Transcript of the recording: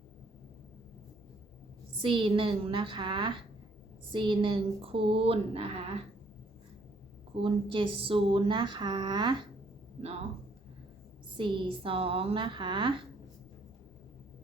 41 นะคะ 41 คูณนะคะ คูณ 70 นะคะ เนาะ42 นะคะ